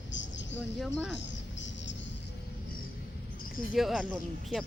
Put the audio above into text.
หล่นเยอะมาก คือเยอะอะหล่นเพียบ